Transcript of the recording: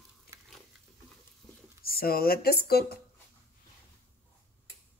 So let this cook.